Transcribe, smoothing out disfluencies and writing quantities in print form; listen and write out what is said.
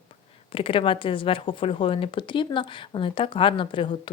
Прикривати зверху фольгою не потрібно, воно і так гарно приготується.